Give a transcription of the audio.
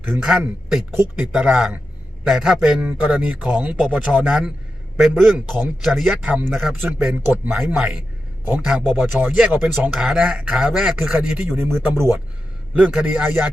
ถึงขั้นติดคุกติดตาราง แต่ถ้าเป็นกรณีของปปชนั้น เป็นเรื่องของจริยธรรมนะครับ ซึ่งเป็นกฎหมายใหม่ของทางปปชแยกออกเป็นสองขานะฮะขาแรกคือคดีที่อยู่ในมือตำรวจ เรื่องคดีอาญา